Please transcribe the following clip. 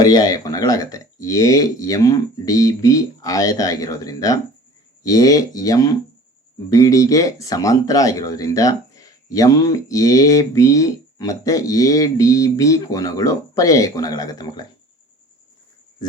ಪರ್ಯಾಯ ಕೋನಗಳಾಗತ್ತೆ. AMDB ಆಯತ ಆಗಿರೋದ್ರಿಂದ, AMBDಗೆ ಸಮಾಂತರ ಆಗಿರೋದ್ರಿಂದ MAB ಮತ್ತು ADB ಕೋನಗಳು ಪರ್ಯಾಯ ಕೋನಗಳಾಗುತ್ತೆ ಮಕ್ಕಳೇ.